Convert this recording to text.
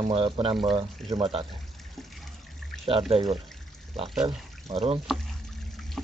Punem jumătate. Și ardeiul la fel, mărunt.